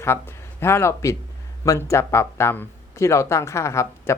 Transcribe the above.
ครับ ถ้าเราปิดมันจะปรับตามที่เราตั้งค่าครับ จะ